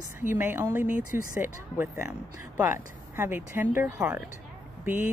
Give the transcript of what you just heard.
You may only need to sit with them, but have a tender heart. Be